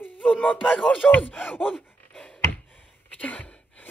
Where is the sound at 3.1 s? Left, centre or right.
Left.